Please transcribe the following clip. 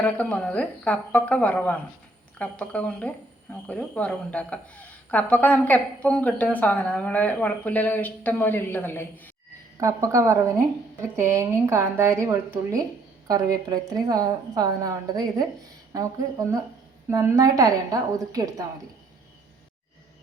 ഇറക്കം പോകുന്നത് കപ്പക്ക വറവാണ്. കപ്പക്ക കൊണ്ട് നമുക്കൊരു വറവുണ്ടാക്കാം. കപ്പക്ക നമുക്ക് എപ്പം കിട്ടുന്ന സാധനമാണ്, നമ്മളെ വളപ്പിലെല്ലാം ഇഷ്ടം പോലെ ഉള്ളതല്ലേ. കപ്പക്ക വറവിന് തേങ്ങയും കാന്താരി, വെളുത്തുള്ളി, കറിവേപ്പില ഇത്രയും സാധനമാണ് വേണ്ടത്. ഇത് നമുക്ക് ഒന്ന് നന്നായിട്ട് അരയണ്ട, ഒതുക്കിയെടുത്താൽ മതി.